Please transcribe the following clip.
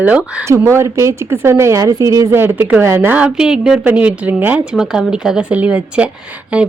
சும்மா ஒரு பேச்சுக்கு சொன்னேன், யாரும் சீரியஸாக எடுத்துக்க வேணாம், அப்படியே இக்னோர் பண்ணி விட்டுருங்க. சும்மா காமெடிக்காக சொல்லி வச்சேன்.